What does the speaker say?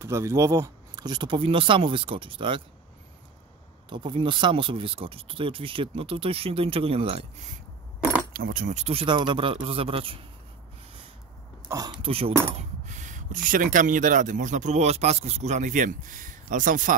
Prawidłowo, chociaż to powinno samo wyskoczyć, tak? To powinno samo sobie wyskoczyć. Tutaj oczywiście, no to już się do niczego nie nadaje. Zobaczymy, czy tu się dało rozebrać. O, tu się udało. Oczywiście rękami nie da rady. Można próbować pasków skórzanych, wiem. Ale sam fakt.